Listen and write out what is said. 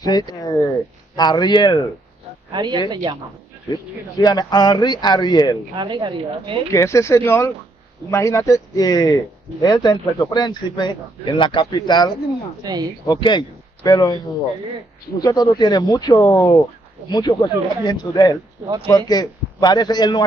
Sí, Ariel. Ariel se llama. Sí, se llama Henri Ariel. Henri Ariel, ok. Que ese señor, imagínate, él está en Puerto Príncipe, en la capital. Sí. Ok, pero nosotros no tiene mucho, mucho cuestionamiento de él, porque parece él no.